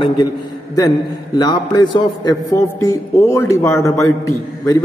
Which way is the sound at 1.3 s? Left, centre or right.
Centre.